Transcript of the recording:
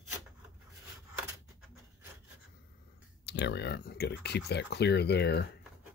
There we are. Got to keep that clear there.